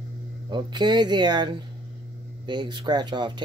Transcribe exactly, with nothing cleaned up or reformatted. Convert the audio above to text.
Okay then. Big scratch off.